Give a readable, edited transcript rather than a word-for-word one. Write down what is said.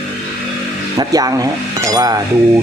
งัดยางนะฮะแต่ว่าดู